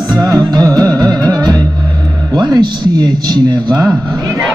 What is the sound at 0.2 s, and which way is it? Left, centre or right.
Music, right.